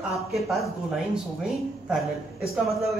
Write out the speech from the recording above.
आपके पास दो लाइंस हो गई पैरेलल। इसका मतलब।